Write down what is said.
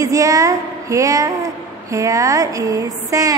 Here is sand.